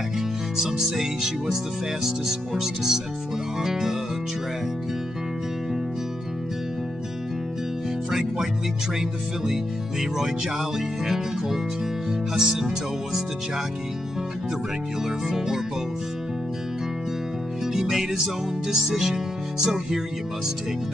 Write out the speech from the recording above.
Some say she was the fastest horse to set foot on the track. Frank Whiteley trained the filly, Leroy Jolly had the colt. Jacinto was the jockey, the regular for both. He made his own decision, so here you must take